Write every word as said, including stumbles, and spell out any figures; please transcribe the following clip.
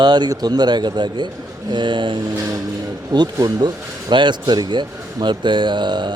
ಯಾರಿಗೆ ತೊಂದರೆ ಆಗದಾಗೆ ಕೂತ್ಕೊಂಡು ಪ್ರಾಯಸ್ಥರಿಗೆ ಮತ್ತು.